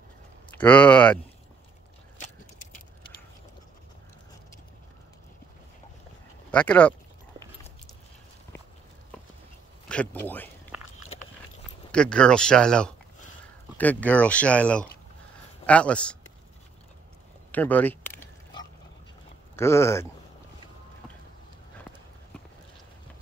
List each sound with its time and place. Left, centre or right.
0.6 s speech: centre
6.5 s speech: centre
9.8 s speech: centre
10.7 s walk: centre
11.9 s speech: centre
17.5 s speech: centre
18.2 s pig: centre
19.5 s speech: centre